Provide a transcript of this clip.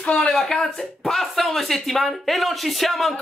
Sono le vacanze, passano 2 settimane e non ci siamo ancora.